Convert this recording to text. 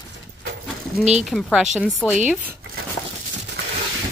Knee compression sleeve.